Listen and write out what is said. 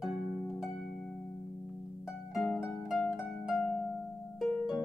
(no speech)